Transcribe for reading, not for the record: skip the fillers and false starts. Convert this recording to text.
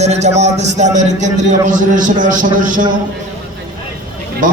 জামাত ইসলামের কেন্দ্রীয় মজলিসের সদস্য।